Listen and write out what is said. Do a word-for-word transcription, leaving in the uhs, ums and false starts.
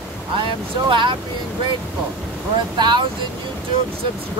I am so happy and grateful for a thousand YouTube subscribers.